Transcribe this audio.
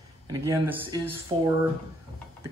And again, this is for the